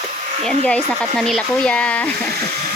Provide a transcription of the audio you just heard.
Yan guys, nakat na nila kuya.